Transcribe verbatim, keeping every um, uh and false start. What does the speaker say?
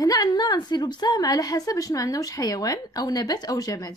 هنا عندنا غنصيلو بسهم على حسب شنو عندنا، واش حيوان أو نبات أو جماد.